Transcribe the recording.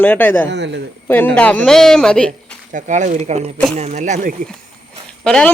കേട്ടോ ഇത്. നല്ലത്. എന്റെ അമ്മേ മതി. ചക്കാള ഊരി കളഞ്ഞു പിന്നെ നല്ല നോക്കി. ഒരാൾ.